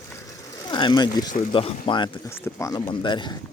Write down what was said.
А і ми дійшли до пам'ятника Степану Бандері.